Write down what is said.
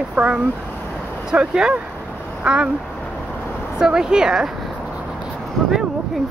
From Tokyo. So we're here. We've been walking.